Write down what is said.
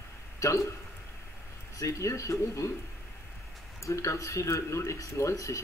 Dann seht ihr, hier oben sind ganz viele 0x90.